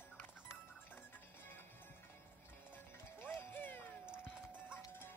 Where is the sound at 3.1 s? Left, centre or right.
Left.